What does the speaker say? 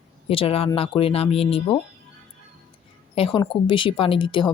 এটা রান্না করে নামিয়ে নিব। এখন খুব বেশি পানি দিতে হবে।